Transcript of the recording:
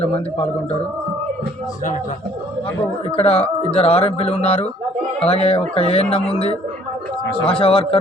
మంది పాల్గొంటారు. మాకు ఇక్కడ ఇద్దరు ఆర్ఎంపీలు ఉన్నారు. అలాగే ఒక ఏఎన్ఎం ఉంది, ఆశా వర్కర్.